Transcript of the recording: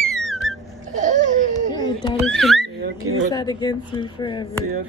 Yeah, Daddy's gonna use that against me forever.